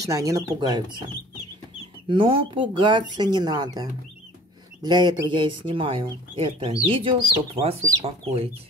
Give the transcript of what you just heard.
Они напугаются. Но пугаться не надо. Для этого я и снимаю это видео, чтобы вас успокоить.